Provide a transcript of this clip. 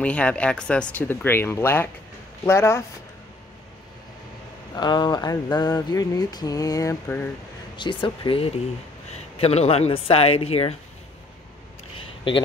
We have access to the gray and black Ledoff. Oh, I love your new camper. She's so pretty. Coming along the side here. You're going